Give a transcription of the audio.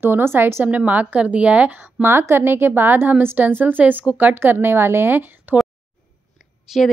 दोनों साइड से हमने मार्क कर दिया है। मार्क करने के बाद हम स्टेंसिल से इसको कट करने वाले हैं। थोड़ा ये।